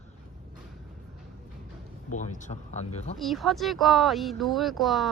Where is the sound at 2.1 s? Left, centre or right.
Left.